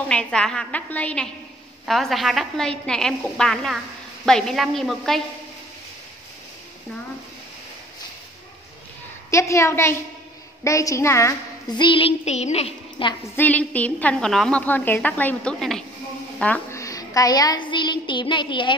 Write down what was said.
Này giá hạc đắc lây này. Đó, giá hạc đắc lây này em cũng bán là 75.000 một cây. Đó. Tiếp theo đây, đây chính là di linh tím này. Đó, di linh tím, thân của nó mập hơn cái đắc lây một chút này này. Đó. Cái di linh tím này thì em.